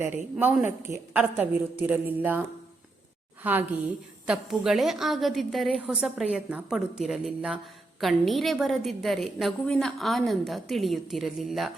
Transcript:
ಮೌನಕ್ಕೆ ಅರ್ಥವಿರುತ್ತಿರಲಿಲ್ಲ. ಹಾಗೆಯೇ ತಪ್ಪುಗಳೇ ಆಗದಿದ್ದರೆ ಹೊಸ ಪ್ರಯತ್ನ ಪಡುತ್ತಿರಲಿಲ್ಲ. ಕಣ್ಣೀರೇ ಬರದಿದ್ದರೆ ನಗುವಿನ ಆನಂದ ತಿಳಿಯುತ್ತಿರಲಿಲ್ಲ.